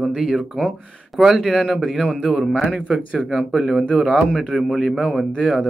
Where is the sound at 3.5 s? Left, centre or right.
Centre.